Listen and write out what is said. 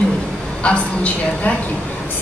А в случае атаки.